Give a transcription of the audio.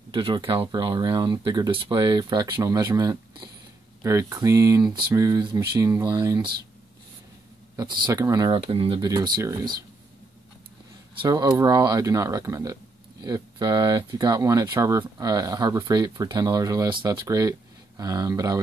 Digital caliper all around, bigger display, fractional measurement, very clean, smooth machined lines. That's the second runner-up in the video series. So overall, I do not recommend it. If you got one at Harbor Freight for $10 or less, that's great. But I would